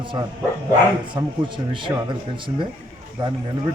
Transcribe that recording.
సమకూర్చిన విషయం అందరికీ తెలిసిందే. దాన్ని నిలబెట్టి.